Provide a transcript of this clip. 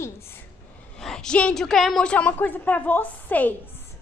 Gente, eu quero mostrar uma coisa pra vocês.